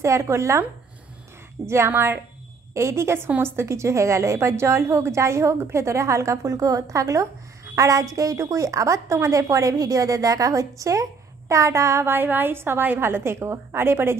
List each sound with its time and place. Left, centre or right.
0.0 s a woman's voice: right
1.7 s a woman's voice: right